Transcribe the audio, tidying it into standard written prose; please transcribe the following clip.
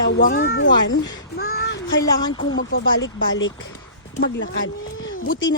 2 buwan, kailangan kong magpabalik-balik maglakad. Buti na.